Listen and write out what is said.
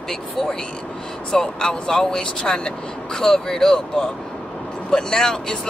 Big forehead. So I was always trying to cover it up. But now it's